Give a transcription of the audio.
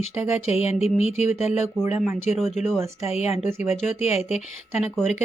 నిష్టగా చేయండి. మీ జీవితంలో కూడా మంచి రోజులు వస్తాయి అంటూ శివజ్యోతి అయితే తన కోరిక.